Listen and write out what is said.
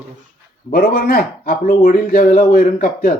बरोबर ना? आपलं वडील ज्या वेळेला वैरण कापतात.